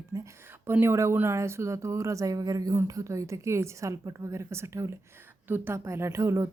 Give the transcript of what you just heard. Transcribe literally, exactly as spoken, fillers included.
नाही. पण एवढ्या उन्हाळ्यातसुद्धा तो रजाई वगैरे घेऊन ठेवतो. इथे केळीचे सालपट वगैरे कसं ठेवले, दूध तापायला ठेवलं होतं.